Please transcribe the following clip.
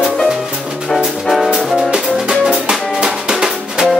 (no speech)